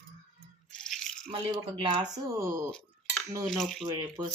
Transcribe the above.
మళ్ళీ ఒక గ్లాసు నూనె.